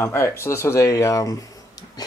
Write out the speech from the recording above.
Alright, so this was a